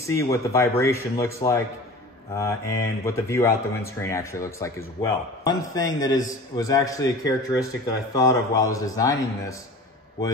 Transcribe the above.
See what the vibration looks like and what the view out the windscreen actually looks like as well. One thing that was actually a characteristic that I thought of while I was designing this was